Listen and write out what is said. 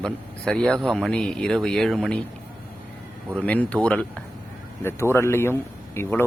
சரியாக மணி இரவு 7 மணி. ஒரு மென் தூறல். இந்த தூறல்லையும் இவ்வளவு.